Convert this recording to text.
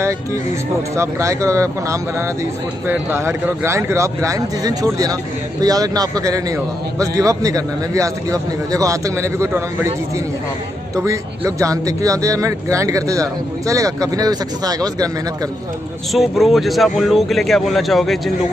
है कि e sports आप ट्राई करो, अगर आपको नाम बनाना है तो ई स्पोर्ट्स पे ट्राई हार्ड करो, ग्राइंड करो। आप ग्राइंड जिस दिन छोड़ दिया ना तो याद रखना आपका करियर नहीं होगा। बस गिव अप नहीं करना है। मैं भी आज तक गिव अप नहीं करा। देखो आज तक मैंने भी कोई टूर्नामेंट बड़ी जीती नहीं है, तो भी लोग जानते, क्यों जानते हैं यार मैं ग्राइंड करते जा रहा हूँ, चलेगा, कभी ना कभी सक्सेस आएगा, बस मेहनत करनी है। सो ब्रो, जैसे आप उन लोगों के लिए क्या बोलना चाहोगे जिन लोगों